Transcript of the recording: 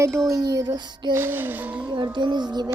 Oynuyoruz. Gördüğünüz gibi.